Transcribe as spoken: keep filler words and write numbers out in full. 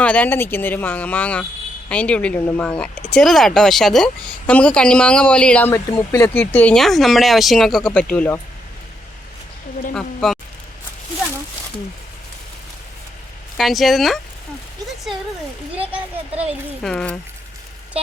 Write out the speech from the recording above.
അതാണ്ട് നിൽക്കുന്നൊരു മാങ്ങ, മാങ്ങ അതിന്റെ ഉള്ളിലുണ്ട് മാങ്ങ. ചെറുതാട്ടോ, പക്ഷെ അത് നമുക്ക് കണ്ണിമാങ്ങ പോലെ ഇടാൻ പറ്റും. ഉപ്പിലൊക്കെ ഇട്ട് കഴിഞ്ഞാൽ നമ്മുടെ ആവശ്യങ്ങൾക്കൊക്കെ പറ്റുമല്ലോ. അപ്പം ഇതാണോ? കാണിച്ചതെന്നാ? ഇത് ചെറുത്, ഇതിനേക്കാളൊക്കെ എത്ര വലുത്. ആ.